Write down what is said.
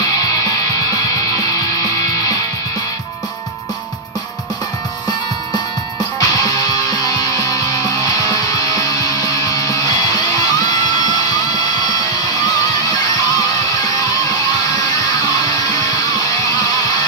(no speech)